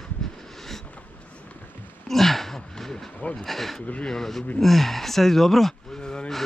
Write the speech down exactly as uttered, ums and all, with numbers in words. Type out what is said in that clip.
Aha, dobro, odlično se drži ona dubina. Ne, sad je dobro. Bolje da ne ide.